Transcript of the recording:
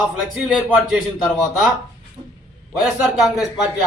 ఆ ఫ్లెక్సీలు ఏర్పాటు చేసిన తర్వాత వైఎస్ఆర్ కాంగ్రెస్ పార్టీ.